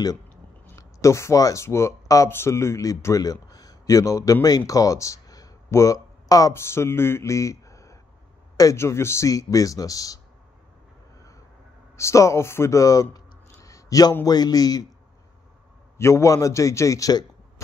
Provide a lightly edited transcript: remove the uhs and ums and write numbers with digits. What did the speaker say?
The fights were absolutely brilliant. You know, the main cards were absolutely edge of your seat business. Start off with Zhang Weili, Joanna Jedrzejczyk.